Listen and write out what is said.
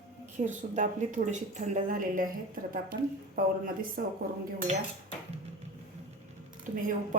खीरसुद्धा आपली थोडीशी थंड झालेली आहे, तर आता आपण बाउलमध्ये सर्व करून घेऊया. तुम्ही हे.